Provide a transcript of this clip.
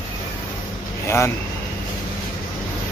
Ayan.